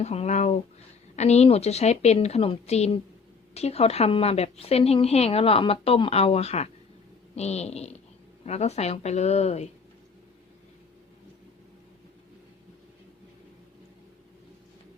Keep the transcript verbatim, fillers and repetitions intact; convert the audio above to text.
ของเรา อันนี้หนูจะใช้เป็นขนมจีน ที่เขาทำมาแบบเส้นแห้งๆแล้วเราเอามาต้มเอาอะค่ะ นี่ แล้วก็ใส่ลงไปเลย